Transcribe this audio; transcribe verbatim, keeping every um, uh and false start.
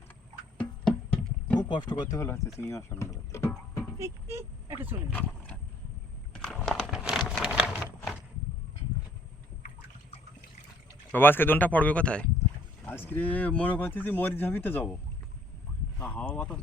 খুব কষ্ট করতে হলো হচ্ছে চিংড়ি মাছ সংগ্রহ করতে। এটা চলে গেল। বাবা, আজকে দোনটা পড়বে কোথায়? আজকে মনে করতেছি মরিচঝাঁপিতে যাবো, তা হাওয়া বাতাস।